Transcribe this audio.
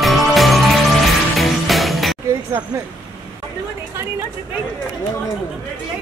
एक साथ में। आपने वो देखा नहीं ना ट्रिपिंग? नहीं।